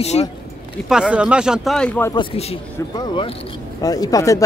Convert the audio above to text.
Clichy. Ils passent Magenta, ils vont à la place Clichy. Je sais pas, ouais. Ils partaient de.